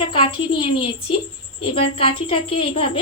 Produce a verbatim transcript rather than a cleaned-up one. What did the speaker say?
কাঠি নিয়ে নিয়েছি। এবার কাঠিটাকে এইভাবে।